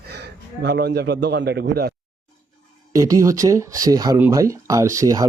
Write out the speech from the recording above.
ভালো যে আপনার দোকানটা একটু ঘুরে। এটি হচ্ছে সে হারুন ভাই, আর সে হারুন।